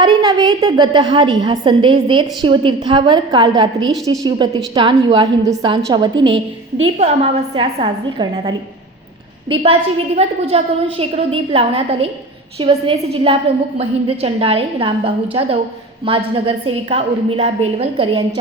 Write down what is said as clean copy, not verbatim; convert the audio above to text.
हरी नवेत गतहारी हा संदेश देत शिवतीर्थावर काल रात्री श्री शिवप्रतिष्ठान युवा हिंदुस्थानच्या वतीने दीप अमावस्या साजरी करण्यात आली. दीपाची विधिवत पूजा करून शेकडो दीप लावण्यात आले. शिवसेनेचे जिल्हाप्रमुख महेंद्र चंडाळे, रामभाऊ जाधव, माजी नगरसेविका उर्मिला बेलवलकर यांच्या.